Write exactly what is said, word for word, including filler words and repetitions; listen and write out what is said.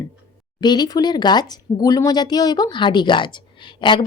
বেলি ফুলের গাছ গুল্ম জাতীয় এবং হার্ডি গাছ। এক।